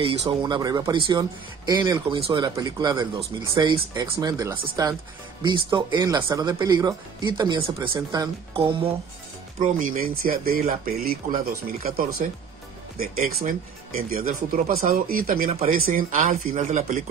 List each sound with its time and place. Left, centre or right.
0.0 s speech: centre
9.6 s speech: right